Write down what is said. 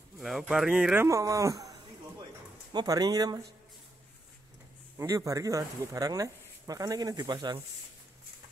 Lah bar ngirim kok mau. Mau bar ngirim, Mas. Nggih bar iki cukup barang neh. Makane kene dipasang.